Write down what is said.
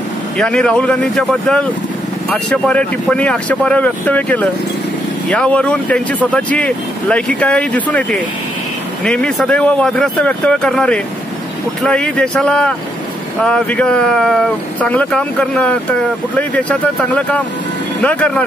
यांनी राहुल गांधींच्या बद्दल आक्षेपार्ह टिप्पणी, आक्षेपार्ह वक्तव्य केलं. यावरून त्यांची स्वतःची लायकी काय दिसून येते. नेहमी सदैव वादग्रस्त वक्तव्य करणारे, कुठल्याही देशाला चांगलं काम करणं, कुठल्याही देशाचं चांगलं काम न करणारे.